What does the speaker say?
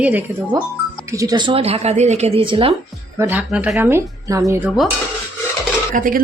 দিয়ে রেখে দেবো। কিছুটা সময় ঢাকা দিয়ে রেখে দিয়েছিলাম। এবার ঢাকনাটাকে আমি নামিয়ে দেবো। ঢাকা থেকে।